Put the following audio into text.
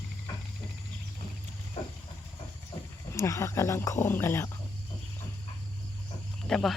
นะคะ กำลังโคมกันแล้ว แต่บ่